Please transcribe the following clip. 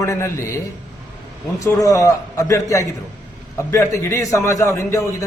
ಚುನಾವಣೆಯಲ್ಲಿ ಹುಣಸೂರು ಅಭ್ಯರ್ಥಿ ಆಗಿದ್ರು. ಅಭ್ಯರ್ಥಿಗೆ ಇಡೀ ಸಮಾಜ ಅವ್ರ ಹಿಂದೆ ಹೋಗಿದೆ.